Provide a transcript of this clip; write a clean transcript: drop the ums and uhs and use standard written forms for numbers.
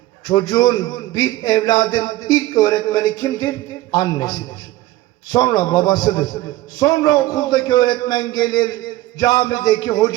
Çocuğun, bir evladın ilk öğretmeni kimdir? Annesidir. Sonra babasıdır. Sonra okuldaki öğretmen gelir, camideki hoca.